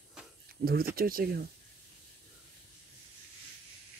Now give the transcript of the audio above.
ধরতে ইচ্ছে হচ্ছে কি?